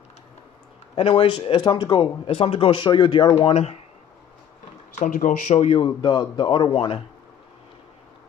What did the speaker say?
Anyways, it's time to go. It's time to go show you the other one. It's time to go show you the other one.